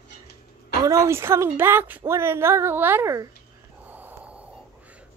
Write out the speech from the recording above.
Oh no, he's coming back with another letter.